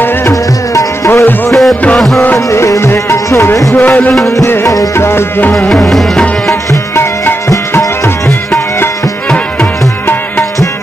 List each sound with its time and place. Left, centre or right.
0.3 s music: left
1.5 s music: centre
2.3 s music: left
3.7 s music: left
4.9 s music: left
5.7 s tabla: centre
8.3 s music: left